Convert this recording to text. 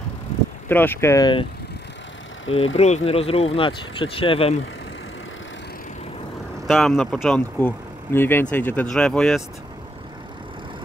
Troszkę bruzny rozrównać przed siewem. Tam na początku mniej więcej gdzie te drzewo jest.